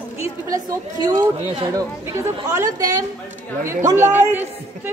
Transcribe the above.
These people are so cute. Because of all of them, we have completed this.